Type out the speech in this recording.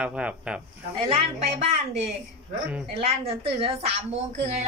ครับ ครับ ไอ้ล้านไปบ้านดิ ไอ้ล้านฉันตื่นแล้ว 3 โมงครึ่ง ไอ้